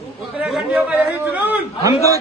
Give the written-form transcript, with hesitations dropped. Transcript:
उत्तराखंडियों का यही जुनून। हम तो।